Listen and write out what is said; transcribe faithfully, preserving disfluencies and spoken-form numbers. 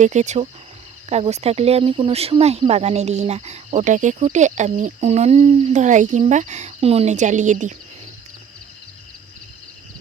দেখেছো, কাগজ থাকলে আমি কোনো সময় বাগানে দিই না, ওটাকে খুঁটে আমি উনুন ধরাই কিংবা উনুনে জ্বালিয়ে দিই।